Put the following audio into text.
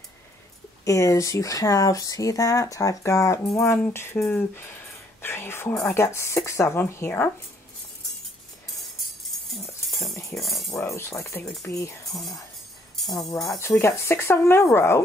is you have, see that? I've got 1, 2, 3, 4, I got 6 of them here. Let's put them here in a row so like they would be on a rod. So we got 6 of them in a row.